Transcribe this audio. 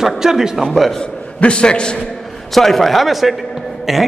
Structure these numbers, these sets. So if I have a set